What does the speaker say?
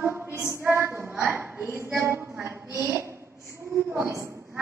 পৃষ্ঠা তোমার HW থাকবে শূন্য।